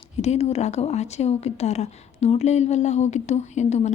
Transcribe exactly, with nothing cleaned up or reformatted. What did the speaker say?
ಇದೇನು ರಾಘವ್ ಆಚೆ ಹೋಗಿದ್ದಾರಾ, ನೋಡಲೇ ಇಲ್ವಲ್ಲ ಹೋಗಿದ್ದು ಎಂದು.